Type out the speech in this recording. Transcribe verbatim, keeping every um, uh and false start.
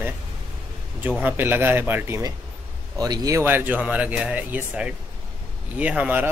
है जो वहाँ पे लगा है बाल्टी में, और ये वायर जो हमारा गया है ये साइड, ये हमारा।